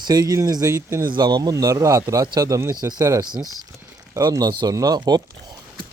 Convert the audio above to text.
Sevgilinizle gittiğiniz zaman bunları rahat rahat çadırın içine serersiniz. Ondan sonra hop.